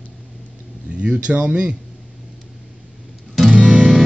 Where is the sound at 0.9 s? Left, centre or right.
Right.